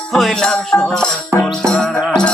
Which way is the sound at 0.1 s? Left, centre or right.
Centre.